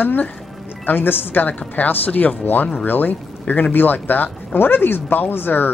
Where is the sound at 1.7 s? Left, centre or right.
Left.